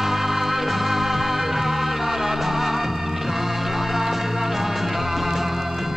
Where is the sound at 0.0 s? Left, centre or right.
Centre.